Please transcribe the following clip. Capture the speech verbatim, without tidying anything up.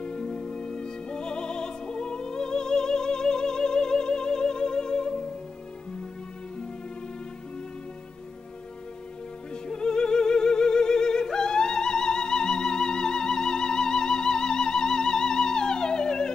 So, so. Je.